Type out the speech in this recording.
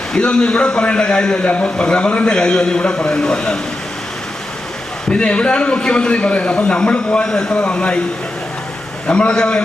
ഇതൊന്നും ഇവിടെ പറയേണ്ട കാര്യമല്ല. അപ്പൊ റബ്ബറിന്റെ കാര്യമൊന്നും ഇവിടെ പറയേണ്ടതല്ല. പിന്നെ എവിടെയാണ് മുഖ്യമന്ത്രി പറയുന്നത്? അപ്പം നമ്മൾ പോകാൻ എത്ര നന്നായി. നമ്മളൊക്കെ.